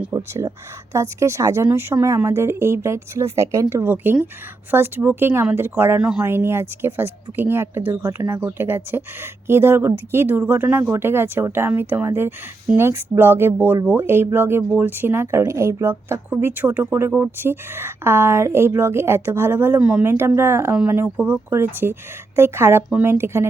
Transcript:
করছিল। তো আজকে সাজানোর সময় আমাদের এই ব্রাইড ছিল second booking. First booking আমাদের করানো হয়নি আজকে। ফার্স্ট বুকিংয়ে একটা দুর্ঘটনা ঘটে গেছে। কী দুর্ঘটনা ঘটে গেছে ওটা আমি তোমাদের নেক্সট ব্লগে বলবো, এই ব্লগে বলছি না, কারণ এই ব্লগটা খুবই ছোট করে করছি। আর এই ব্লগে এত ভালো ভালো মোমেন্ট আমরা মানে উপভোগ করেছি, তাই খারাপ মোমেন্ট এখানে।